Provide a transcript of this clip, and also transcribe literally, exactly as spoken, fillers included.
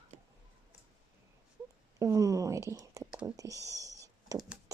В морі. Так десь тут.